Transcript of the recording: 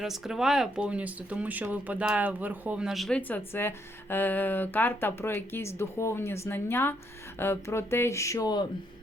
Розкриваю повністю, тому що випадає Верховна Жриця, це карта про якісь духовні знання, про те, що.